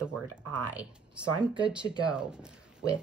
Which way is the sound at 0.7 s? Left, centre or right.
Centre.